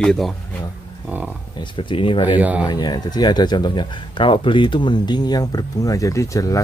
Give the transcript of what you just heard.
Gitu. Ya. Oh. Ya, seperti ini varian bunganya. Jadi ada contohnya. Kalau beli itu mending yang berbunga, jadi jelas.